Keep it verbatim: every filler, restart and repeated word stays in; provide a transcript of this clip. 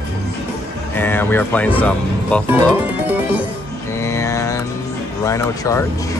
And we are playing some Buffalo and Rhino Charge.